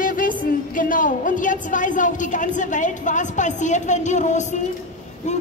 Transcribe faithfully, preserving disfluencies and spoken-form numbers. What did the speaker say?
Wir wissen genau, und jetzt weiß auch die ganze Welt, was passiert, wenn die Russen